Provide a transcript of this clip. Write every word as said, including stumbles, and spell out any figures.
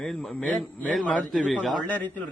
ಮೇಲ್ ಮೇಲ್ ಮೇಲ್ ಮಾಡ್ತೀವಿ ಈಗ. ಒಳ್ಳೆ ರೀತಿಲಿ.